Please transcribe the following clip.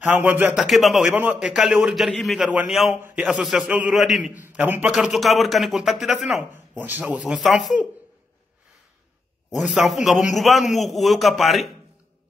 Hangwandzo yatake Bambao, epvanu eka leo ridja rihimi ngariwaniyao e association ya uzuri wa dini. Yapvo mpaka ritsoka apvo rikane contact ndasi nao. On s'en fout. On s'en fout, ngapvo mndru pvanu we uka Paris.